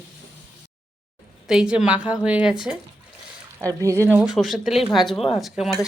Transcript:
তো এই যে মাখা হয়ে গেছে, আর ভেজে নেবো, সর্ষের তেলেই ভাজবো। আজকে আমাদের।